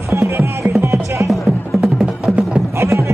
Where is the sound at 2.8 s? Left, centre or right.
Right.